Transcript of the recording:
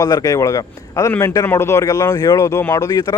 ಕೈ ಒಳಗೆ. ಅದನ್ನು ಮೇಂಟೈನ್ ಮಾಡೋದು, ಅವ್ರಿಗೆಲ್ಲ ಹೇಳೋದು ಮಾಡೋದು ಈ ಥರ.